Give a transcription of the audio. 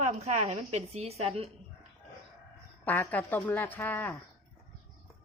ความค่ะให้มันเป็นสีสัน ปลากระต้มละค่ะ